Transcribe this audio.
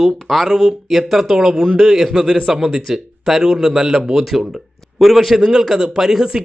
അറിവും എത്രത്തോളം ഉണ്ട് എന്നതിനെ സംബന്ധിച്ച് തരൂരിന് നല്ല ബോധ്യമുണ്ട്. ഒരുപക്ഷെ നിങ്ങൾക്കത്.